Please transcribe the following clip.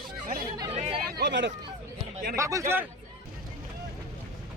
हो madam. Bagul sir.